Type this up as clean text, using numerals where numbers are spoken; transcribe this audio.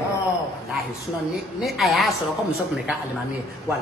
Walahi, sinon ni a y'a sɔrɔ ko muso tun bɛ kɛ alimami ye.